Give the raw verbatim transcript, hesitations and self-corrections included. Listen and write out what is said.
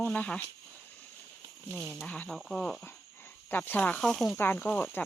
นะคะ นี่นะคะ เราก็ จับฉลากเข้าโครงการก็จับ